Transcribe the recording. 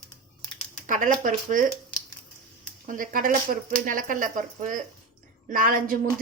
கடலைப்பருப்பு, கொஞ்சம் கடலைப்பருப்பு, நிலக்கடலை பருப்பு, 4-5 முந்திரி.